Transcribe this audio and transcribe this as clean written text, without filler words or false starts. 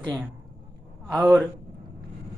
हैं। और।